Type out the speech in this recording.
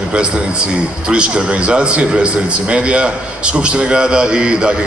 Predstavnici turističke organizacije, predstavnici medija, Skupštine grada i dragi